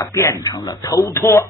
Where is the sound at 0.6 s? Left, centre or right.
Left.